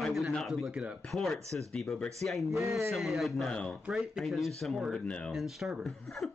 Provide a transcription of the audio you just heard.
I would not to look it up. Port, says Debo Brick. See, I knew someone would know. Right? I knew someone would know. And starboard.